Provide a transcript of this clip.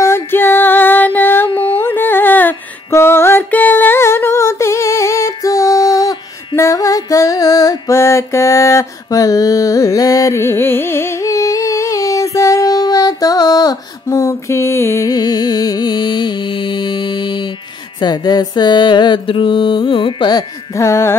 ఉద్యానమున కోర్కెలను తీర్చు నవకల్పక వల్లరి సర్వతో ముఖీ సదసద్రూప.